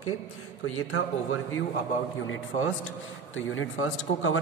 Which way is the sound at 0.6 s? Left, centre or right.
Left.